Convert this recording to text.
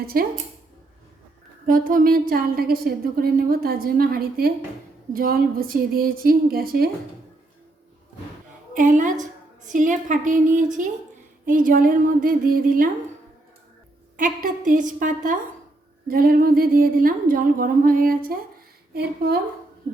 গেছে। প্রথমে চালটাকে সেদ্ধ করে নেব, তার জন্য হাঁড়িতে জল বসিয়ে দিয়েছি গ্যাসে। এলাচ শিলে ফাটিয়ে নিয়েছি, এই জলের মধ্যে দিয়ে দিলাম। একটা তেজপাতা জলের মধ্যে দিয়ে দিলাম, জল গরম হয়ে গেছে। এরপর।